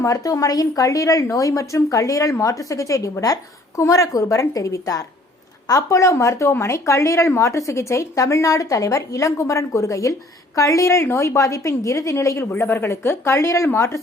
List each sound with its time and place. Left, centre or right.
0.0 s speech: left